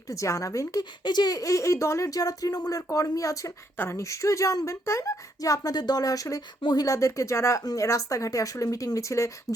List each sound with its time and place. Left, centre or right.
0.1 s speech: left
1.0 s speech: left